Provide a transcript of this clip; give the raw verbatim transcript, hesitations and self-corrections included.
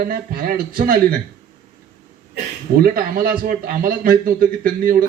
फार अडचण आली नाही. उलट आम्हाला असं वाटतं, आम्हालाच माहित नव्हतं की त्यांनी एवढं.